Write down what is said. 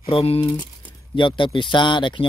ព្រំយកទៅពិសាដែលខ្ញុំ។